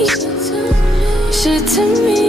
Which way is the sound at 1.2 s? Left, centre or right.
Centre.